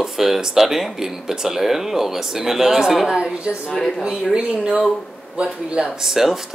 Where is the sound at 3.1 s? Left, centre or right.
Centre.